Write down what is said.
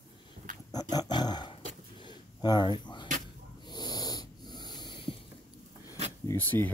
All right. You can see